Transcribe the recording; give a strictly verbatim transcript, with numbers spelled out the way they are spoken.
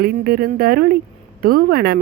ஒளிந்திருந்தருளி தூவன.